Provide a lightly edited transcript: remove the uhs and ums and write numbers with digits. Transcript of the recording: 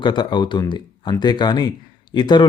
అవుతుంది. అంతేకాని ఇతరుల.